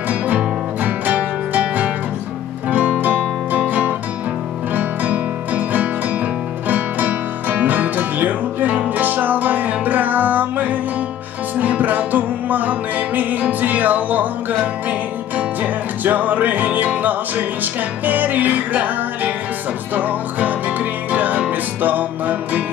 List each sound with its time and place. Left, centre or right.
0.8 s music: right
4.7 s music: right